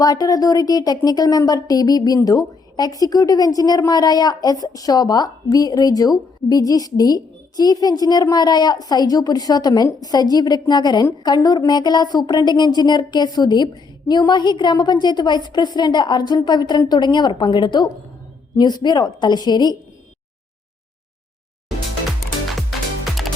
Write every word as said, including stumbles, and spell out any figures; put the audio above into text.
Water Authority technical member T B Bindu, executive എഞ്ചിനീയർമാരായ S Shobha, V Riju, Bijeesh D, chief എഞ്ചിനീയർമാരായ Saiju Purushothaman, Sajeev Ratnakaran, Kannur മേഖലാ superintending engineer K Sudeep, New Mahe ഗ്രാമപഞ്ചായത്ത് vice president Arjun Pavithran തുടങ്ങിയവർ പങ്കെടുത്തു. News bureau, Thalassery.